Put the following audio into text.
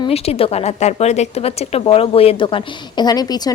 মিষ্টির দোকান। আর তারপরে দেখতে পাচ্ছি একটা বড় বইয়ের দোকান। এখানে পিছনে।